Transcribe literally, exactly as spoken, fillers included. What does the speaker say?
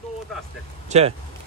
Două de-astea. Ce?